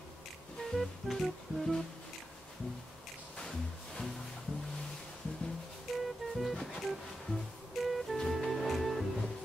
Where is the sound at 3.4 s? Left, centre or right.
Centre.